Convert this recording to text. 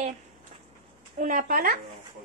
Una pala.